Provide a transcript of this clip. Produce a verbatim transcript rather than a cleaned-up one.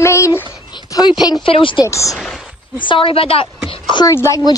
Mean pooping fiddlesticks. I'm sorry about that crude language.